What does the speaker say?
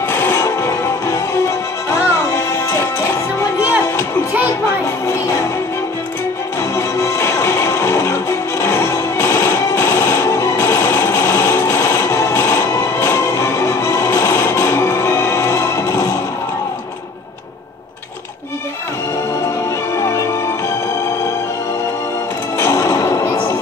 Oh, there's someone here. Take my spear. I got him. Is he dead? Oh, he's dead. Okay, this is.